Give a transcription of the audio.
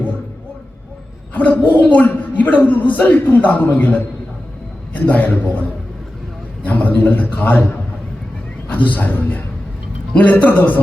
അവിടെ പോകുമ്പോൾ ഇവിടെ ഒരു റിസൾട്ട് ഉണ്ടാകുമെങ്കിൽ എന്തായാലും പോകണം. ഞാൻ പറഞ്ഞു, നിങ്ങളുടെ കാല് അത് സാരമില്ല, നിങ്ങൾ എത്ര ദിവസം